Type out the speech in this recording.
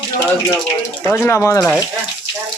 તજના પાંદડા.